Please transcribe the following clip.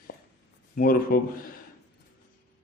Морф.